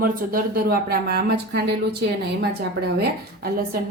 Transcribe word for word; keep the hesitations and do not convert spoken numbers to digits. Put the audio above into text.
મરચું દરદરું આપણે આમાં આમ જ ખાંડેલું છે અને એમાં જ આપણે હવે આ લસણ.